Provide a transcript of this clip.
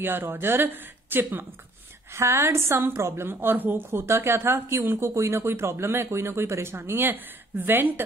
Roger Chipmunk. Had some problem, और होता क्या था कि उनको कोई ना कोई प्रॉब्लम है, कोई ना कोई परेशानी है। वेंट।